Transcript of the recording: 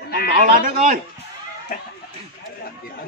Phong độ lên Đức ơi.